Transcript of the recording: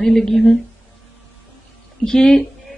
लगी हूँ। ये।